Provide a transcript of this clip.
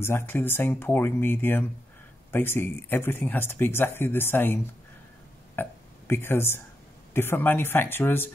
Exactly the same pouring medium. Basically, everything has to be exactly the same because different manufacturers.